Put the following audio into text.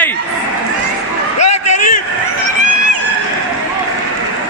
يا كريم.